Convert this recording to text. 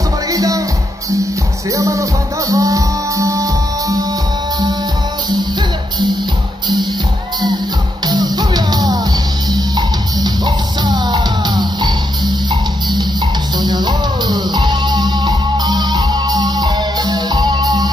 Su parejita se llama Los Fantasmas. ¡Cumbia! ¡Goza! Soñador.